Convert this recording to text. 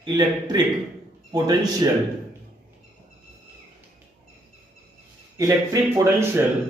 Electric potential, electric potential.